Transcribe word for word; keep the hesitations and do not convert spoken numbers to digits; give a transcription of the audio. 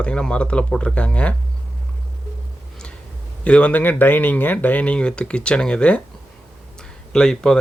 பார்த்தீங்கன்னா மரத்தில் போட்டிருக்காங்க. இது வந்துங்க dining, dining with கிச்சனுங்க இது. இல்லை இப்போ.